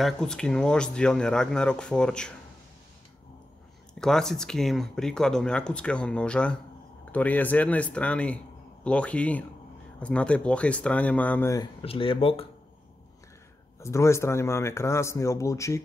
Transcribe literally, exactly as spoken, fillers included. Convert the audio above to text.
Jakutský nôž z dielne Ragnarok Forge. Klasickým príkladom jakutského noža, ktorý je z jednej strany plochý a na tej plochej strane máme žliebok, a z druhej strany máme krásny oblúčik.